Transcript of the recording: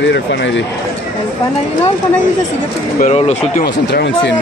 El Fan ID. El Fan ID, no, el Fan ID se siguió pidiendo. Pero los últimos entraron sin.